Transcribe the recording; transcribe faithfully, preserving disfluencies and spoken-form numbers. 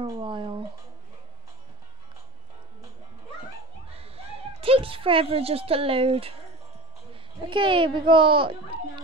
A while. Takes forever just to load. Okay, we got.